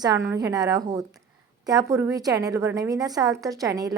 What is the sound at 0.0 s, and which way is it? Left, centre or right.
A woman's voice, centre.